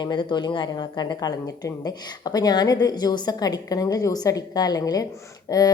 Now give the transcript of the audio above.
അതിന്മേൽ തൊലിയും കാര്യങ്ങളൊക്കെ കണ്ട് കളഞ്ഞിട്ടുണ്ട്. അപ്പോൾ ഞാനിത് ജ്യൂസൊക്കെ അടിക്കണമെങ്കിൽ ജ്യൂസ് അടിക്കുക, അല്ലെങ്കിൽ.